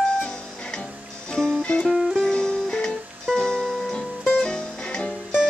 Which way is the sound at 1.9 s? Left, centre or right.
Centre.